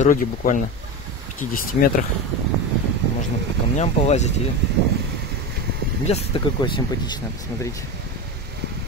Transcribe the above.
Дороге буквально в 50 метрах. Можно по камням полазить. И место-то какое симпатичное, посмотрите.